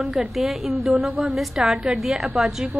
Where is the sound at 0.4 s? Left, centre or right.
Centre.